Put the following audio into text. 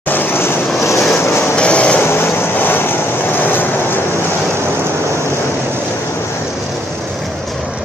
(no speech)